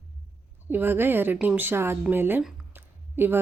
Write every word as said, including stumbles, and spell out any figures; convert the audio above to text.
ಇವಾಗ ಎರಡು ನಿಮಿಷ ಆದಮೇಲೆ ಇವಾಗ.